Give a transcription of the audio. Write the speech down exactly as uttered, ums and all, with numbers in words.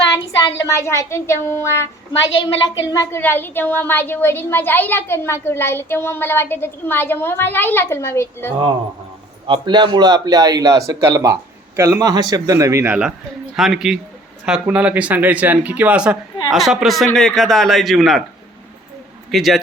पाणी सांडलं माझ्या हातून, तेव्हा माझी आई मला कलमा करू लागली. तेव्हा माझे वडील माझ्या आईला कलमा करू लागले. तेव्हा मला वाटत होतं की माझ्यामुळे माझ्या आईला कलमा भेटलं. हा हा आपल्यामुळं आपल्या आईला असं कलमा. कलमा हा शब्द नवीन आला. हा आणखी हा कुणाला काही सांगायचं आहे आणखी, किंवा असा असा प्रसंग एखादा आलाय जीवनात की ज्या